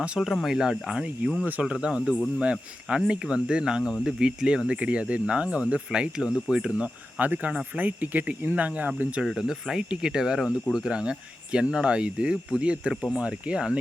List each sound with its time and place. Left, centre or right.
0.2 s speech: centre
0.4 s speech: centre
7.2 s speech: right
9.4 s speech: centre